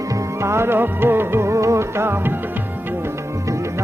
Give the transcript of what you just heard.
আরব হতাম।